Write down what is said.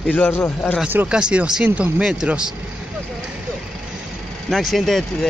Y lo arrastró casi 200 metros. Un accidente de